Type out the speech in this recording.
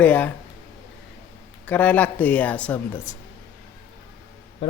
या करायला लागतं या समजाच.